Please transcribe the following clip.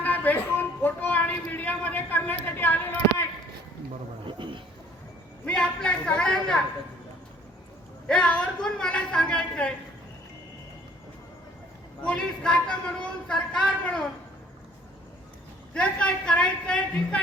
भेटून फोटो आणि मीडियामध्ये करण्यासाठी आलेलो नाही. मी आपल्या सगळ्यांना हे आवर्जून मला सांगायचंय, पोलीस खातं म्हणून, सरकार म्हणून जे काय करायचंय, जी काय.